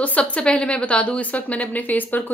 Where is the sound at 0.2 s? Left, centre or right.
Left.